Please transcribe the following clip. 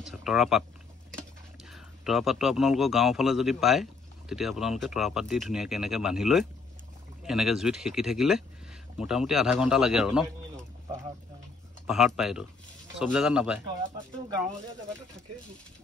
তৰাপাত, তৰাপাতটো আপোনালোকৰ গাঁৱৰ ফালে যদি পায়, তেতিয়া আপোনালোকে তৰাপাত দি ধুনীয়াকৈ এনেকৈ বান্ধি লৈ এনেকৈ জুইত সেকি থাকিলে মোটামুটি আধা ঘণ্টা লাগে আৰু ন? পাহাৰত পায় এইটো, চব জেগাত নাপায়। তৰাপাতটো গাঁৱলীয়া জেগাতো থাকে।